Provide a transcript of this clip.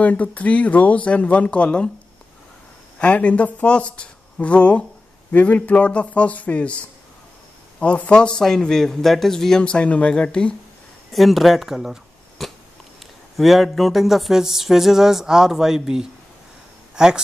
Into three rows and one column, and in the first row we will plot the first phase or first sine wave, that is Vm sin omega t in red color. We are noting the phases as RYB, X.